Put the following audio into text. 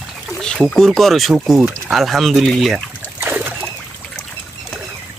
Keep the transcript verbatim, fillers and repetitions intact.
শুকুর করো, শুকুর, আলহামদুলিল্লাহ।